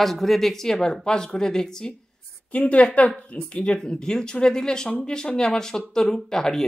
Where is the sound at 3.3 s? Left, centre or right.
Left.